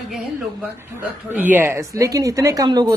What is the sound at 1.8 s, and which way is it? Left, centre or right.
Speech, right.